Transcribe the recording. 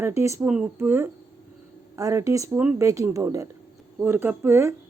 அரை டீஸ்பூன் உப்பு, அரை teaspoon baking powder, ஒரு கப்பு.